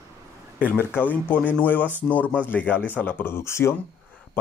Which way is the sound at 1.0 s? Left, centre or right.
Left.